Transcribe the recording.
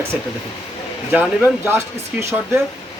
সেটটা দেখুন, যা নেবেন জাস্ট স্ক্রিনশট দিয়ে।